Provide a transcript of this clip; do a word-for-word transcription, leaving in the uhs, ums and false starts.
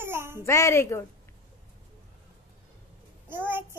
Very good. U H.